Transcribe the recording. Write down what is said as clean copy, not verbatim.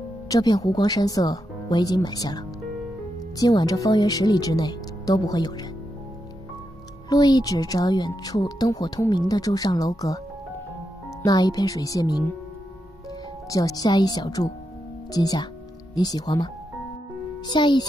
这片湖光山色我已经买下了，今晚这方圆10里之内都不会有人。陆毅指着远处灯火通明的柱上楼阁，那一片水榭名叫夏邑小筑，今夏你喜欢吗？夏邑。